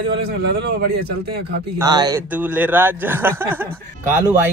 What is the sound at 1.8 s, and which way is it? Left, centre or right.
Speech, centre.